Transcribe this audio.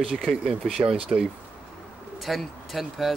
You keep them for showing, Steve? 10 pairs.